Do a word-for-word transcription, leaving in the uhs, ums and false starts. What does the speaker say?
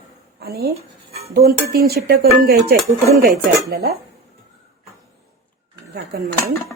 आणि दोन ते तीन शिट्ट्या करून घ्यायच्या आहेत, उकडून घ्यायचं आहे आपल्याला झाकण मारून.